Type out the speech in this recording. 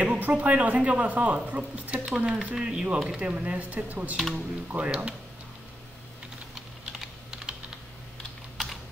내부 profiler가 생겨가서 Stato는 쓸 이유가 없기 때문에 Stato 지울 거예요.